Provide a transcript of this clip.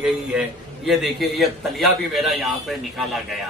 गई है। ये देखिए, ये तलिया भी मेरा यहाँ पे निकाला गया।